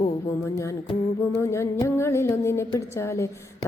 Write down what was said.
കൂവുമോ ഞാൻ കൂവുമോ ഞാൻ ഞങ്ങളിലൊന്നിനെ പിടിച്ചാലേ.